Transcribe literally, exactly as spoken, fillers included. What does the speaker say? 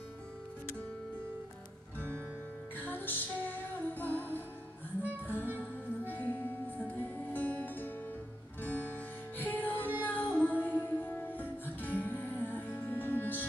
悲しい夜はあなたの膝でいろんな思い分け合いましょう。